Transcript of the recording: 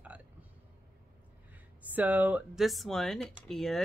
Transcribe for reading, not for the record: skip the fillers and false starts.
So this one is